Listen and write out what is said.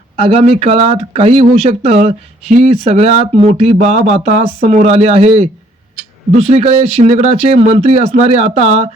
आगामी काळात काही होऊ शकतं, ही सगळ्यात मोठी बाब आता समोर आली आहे. दुसरीकडे शिंदेगटाचे मंत्री असणारे आता.